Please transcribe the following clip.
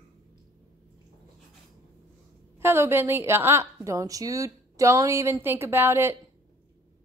Hello, Bentley. Don't even think about it.